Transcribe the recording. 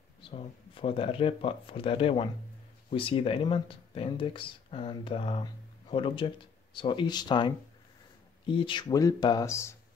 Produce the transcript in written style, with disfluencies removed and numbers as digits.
So for the array 1, we see the element, the index, and the whole object. So each time, each will pass.